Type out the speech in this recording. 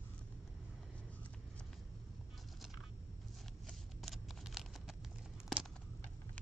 (no speech)